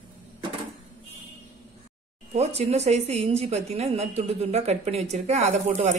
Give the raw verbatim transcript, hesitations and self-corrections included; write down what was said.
இப்போது சின்ன சைஸ் இஞ்சி பார்த்தீங்கன்னா இந்த மாதிரி துண்டு துண்டாக கட் பண்ணி வச்சுருக்கேன், அதை போட்டு வதக்கி.